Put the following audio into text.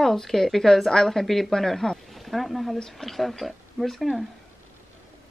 Kit because I left my beauty blender at home. I don't know how this works out, but we're just gonna.